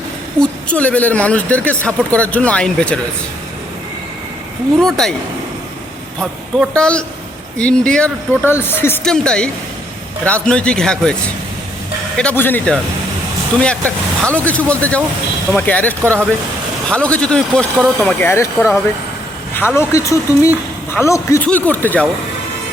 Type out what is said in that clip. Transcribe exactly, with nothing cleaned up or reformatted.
উচ্চ লেভেলের মানুষদেরকে সাপোর্ট করার জন্য আইন বেঁচে রয়েছে। পুরোটাই টোটাল ইন্ডিয়ার টোটাল সিস্টেমটাই রাজনৈতিক হ্যাক হয়েছে, এটা বুঝে নিতে হবে। তুমি একটা ভালো কিছু বলতে চাও, তোমাকে অ্যারেস্ট করা হবে। ভালো কিছু তুমি পোস্ট করো, তোমাকে অ্যারেস্ট করা হবে। ভালো কিছু তুমি ভালো কিছুই করতে যাও।